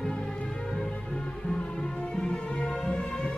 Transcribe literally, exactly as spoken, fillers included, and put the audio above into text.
(no speech)